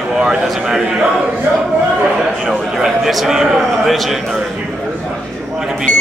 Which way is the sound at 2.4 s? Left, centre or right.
Centre.